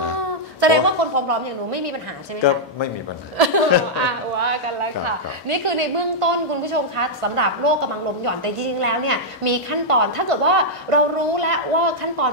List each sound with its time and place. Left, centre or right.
0.6 s a sound: right
3.3 s a woman's voice: right
5.0 s a woman's voice: right